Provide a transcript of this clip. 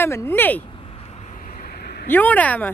Nee. Jonge dame.